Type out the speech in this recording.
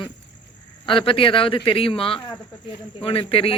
அதை பற்றி ஏதாவது தெரியுமா? அதை பற்றி எதுவும் ஒன்று.